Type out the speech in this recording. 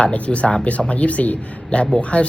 ใน Q3 ปี 2024 และบวก